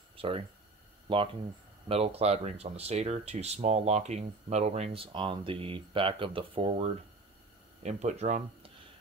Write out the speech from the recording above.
Sorry, locking metal clad rings on the stator, two small locking metal rings on the back of the forward input drum.